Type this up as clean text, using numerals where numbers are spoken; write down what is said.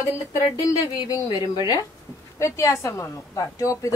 അതിന്റെ ത്രെഡിന്റെ വീവിങ് വരുമ്പോൾ വ്യത്യാസം വന്നു. ടോപ്പ്.